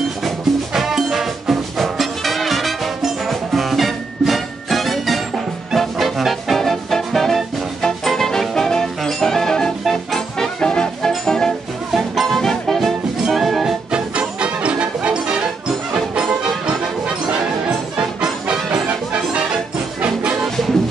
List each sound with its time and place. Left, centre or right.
0.7 s music: centre
10.6 s music: centre
13.3 s music: centre
13.9 s music: right
17.3 s music: right
20.0 s music: right